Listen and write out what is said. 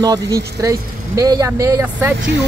923 6671.